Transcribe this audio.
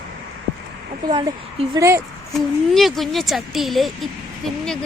അപ്പോൾ ദാണ്ട് ഇവിടെ കുഞ്ഞു കുഞ്ഞു ചട്ടിയിൽ ഈ കുഞ്ഞു.